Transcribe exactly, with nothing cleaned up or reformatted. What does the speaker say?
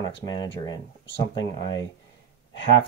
Manager in, something I have.